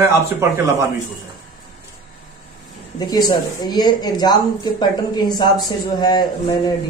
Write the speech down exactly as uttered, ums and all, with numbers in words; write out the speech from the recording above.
आपसे पढ़ के लाभान्वित होते हैं? देखिए सर, ये एग्जाम के पैटर्न के हिसाब से जो है मैंने।